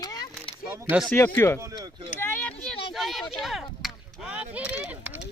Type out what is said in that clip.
Nasıl yapıyor? Güzel yapıyor, güzel yapıyor. Aferin.